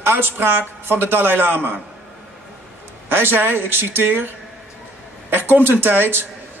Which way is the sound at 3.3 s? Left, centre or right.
Right.